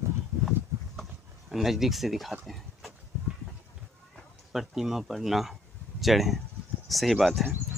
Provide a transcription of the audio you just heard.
नज़दीक से दिखाते हैं। प्रतिमा पर ना चढ़ें, सही बात है।